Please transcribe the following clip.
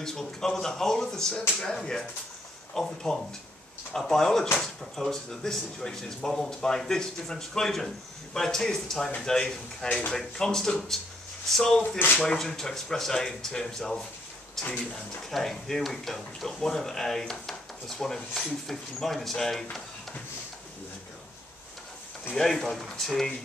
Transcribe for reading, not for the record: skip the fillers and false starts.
Will cover the whole of the surface area of the pond. A biologist proposes that this situation is modelled by this differential equation, where t is the time in days and k is a constant. Solve the equation to express a in terms of t and k. Here we go. We've got 1 over a plus 1 over 250 minus a dA by dt.